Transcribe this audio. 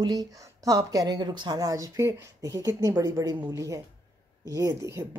मूली। तो आप कह रहे हैं कि रुखसाना आज फिर देखिए कितनी बड़ी बड़ी मूली है, ये देखिए।